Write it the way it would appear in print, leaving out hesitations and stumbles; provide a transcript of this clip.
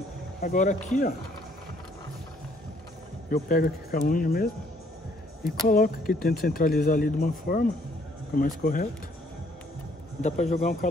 Agora aqui, ó, eu pego aqui com a unha mesmo e coloco aqui, tento centralizar ali de uma forma, fica mais correto. Dá pra jogar um